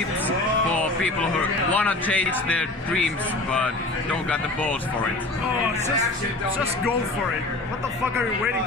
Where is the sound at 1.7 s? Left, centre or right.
Centre.